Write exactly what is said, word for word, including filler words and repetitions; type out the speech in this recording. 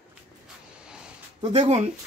তো দেখুন।